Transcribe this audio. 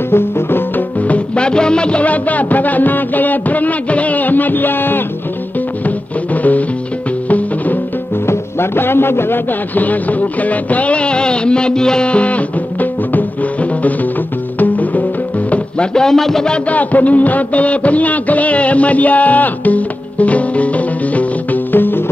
Batoma Jaba ka parana kɛlɛ parana kɛlɛ madiya. Batoma Jaba ka siɲɛso kɛlɛ kɛlɛ madiya. Batoma Jaba ka koniya kɛlɛ koniya kɛlɛ madiya.